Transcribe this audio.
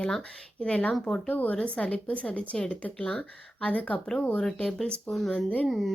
இதெல்லாம் போட்டு ஒரு சலிப்பு சலித்து எடுத்துக்கலாம். அதுக்கப்புறம் 1 டேபிள் ஸ்பூன் வந்து